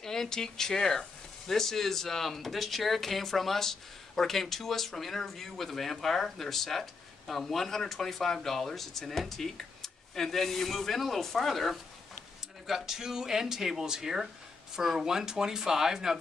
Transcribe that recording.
Antique chair. This chair came from us, or came to us from Interview with a Vampire, their set. $125. It's an antique. And then you move in a little farther, and I've got two end tables here for $125. Now.